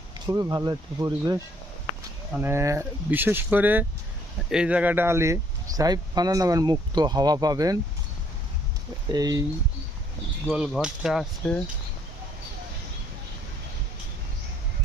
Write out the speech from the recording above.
খুবই ভালো একটা পরিবেশ। মানে বিশেষ করে এই জায়গাটা আলি যাই বানান আমার মুক্ত হাওয়া পাবেন। এই গোল ঘরটা আছে।